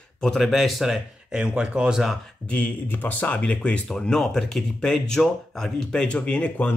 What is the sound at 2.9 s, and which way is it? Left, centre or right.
Speech, left.